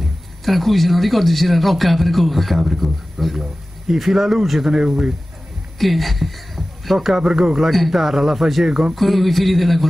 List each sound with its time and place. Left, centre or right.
0.0 s a man's voice: centre
5.8 s a man's voice: centre